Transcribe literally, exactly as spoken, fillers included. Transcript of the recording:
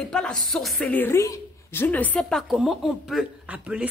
Pas la sorcellerie, je ne sais pas comment on peut appeler.